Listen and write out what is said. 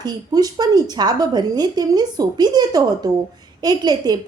પુષ્પની છાબ ભરીને તેમને સોંપી દેતો હતો, એટલે તે.